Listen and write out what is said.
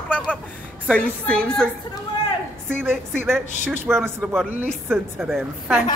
So you see, see that, Shush Wellness to the world. Listen to them. Thank